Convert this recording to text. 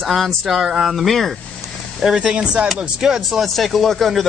OnStar on the mirror. Everything inside looks good, so let's take a look under the